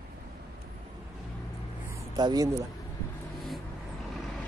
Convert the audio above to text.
Tá vindo lá.